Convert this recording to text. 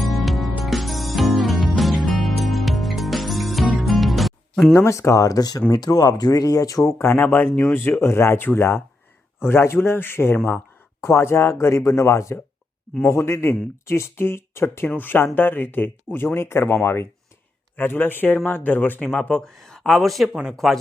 નમસ્કાર દર્શક મિત્રો, આપ જોઈ રહ્યા છો કાનાબાર ન્યૂઝ રાજુલા. રાજુલા શહેરમાં ખ્વાજા ગરીબ નવાઝ મોહિઉદ્દીન ચિશ્તી છઠ્ઠીનું શાનદાર રીતે ઉજવણી કરવામાં આવી. રાજુલા શહેરમાં દર વર્ષની માફક આ વર્ષે પણ ખ્વાજા.